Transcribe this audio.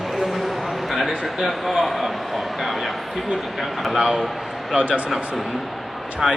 ฐานะ instructor ก็ขอกล่าวอย่างที่พูดถึงการเราจะสนับสนุนชาย